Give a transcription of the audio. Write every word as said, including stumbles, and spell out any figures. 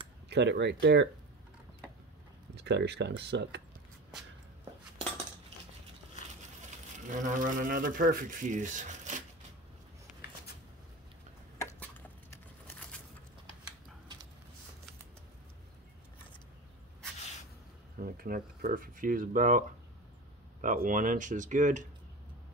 Cut it right there. These cutters kind of suck. And then I run another PerfectFuse. I'm gonna connect the PerfectFuse about, about one inch is good.